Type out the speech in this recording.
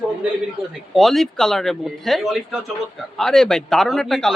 Delivery করে থাকি। Olive কালারের মধ্যে। এই অলিভটাও চমৎকার। আরে ভাই, দারুণ একটা।